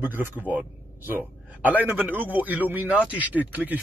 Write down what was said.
Begriff geworden. So. Alleine wenn irgendwo Illuminati steht, klicke ich.